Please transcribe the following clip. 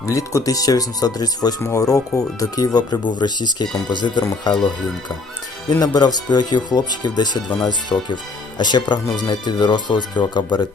Влітку 1838 року до Києва прибув російський композитор Михайло Глінка. Він набирав співаків хлопчиків 10-12 років, а ще прагнув знайти дорослого співака-баритона.